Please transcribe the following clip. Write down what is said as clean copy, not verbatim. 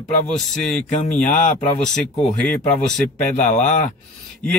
Para você caminhar, para você correr, para você pedalar. E